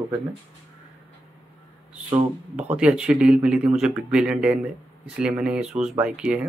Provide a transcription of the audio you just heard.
रुपये में। सो बहुत ही अच्छी डील मिली थी मुझे big billion day में, इसलिए मैंने ये शूज़ बाई किए हैं।